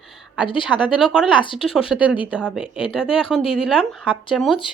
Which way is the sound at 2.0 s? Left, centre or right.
Centre.